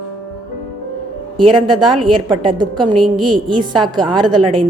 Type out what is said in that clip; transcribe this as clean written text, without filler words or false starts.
இறந்ததால் ஏற்பட்ட துக்கம் நீங்கி ஈசாக்கு ஆறுதல் அடைந்தார்.